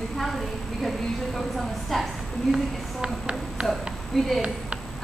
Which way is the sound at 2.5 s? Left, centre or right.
Centre.